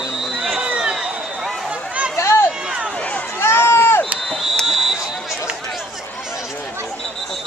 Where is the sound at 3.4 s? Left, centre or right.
Left.